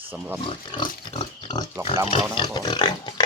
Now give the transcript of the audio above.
สำหรับ หลอกดำเรานะครับผม